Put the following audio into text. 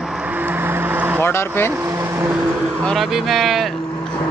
Border पे। और अभी मैं।